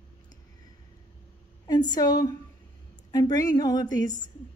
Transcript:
And so I'm bringing all of these